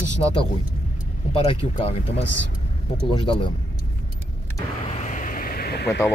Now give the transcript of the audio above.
O sinal tá ruim. Vamos parar aqui o carro então, mas um pouco longe da lama. Vamos comentar o